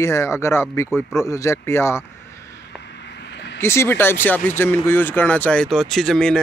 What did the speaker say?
है। अगर आप भी कोई प्रोजेक्ट या किसी भी टाइप से आप इस ज़मीन को यूज करना चाहे तो अच्छी ज़मीन है।